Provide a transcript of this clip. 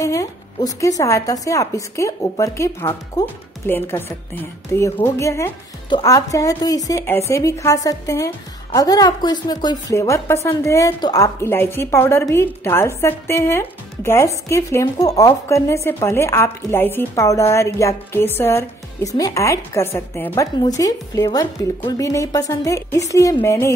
हैं, उसके सहायता से आप इसके ऊपर के भाग को प्लेन कर सकते हैं। तो ये हो गया है। तो आप चाहे तो इसे ऐसे भी खा सकते हैं। अगर आपको इसमें कोई फ्लेवर पसंद है तो आप इलायची पाउडर भी डाल सकते हैं। गैस के फ्लेम को ऑफ करने से पहले आप इलायची पाउडर या केसर इसमें ऐड कर सकते हैं, बट मुझे फ्लेवर बिल्कुल भी नहीं पसंद है, इसलिए मैंने।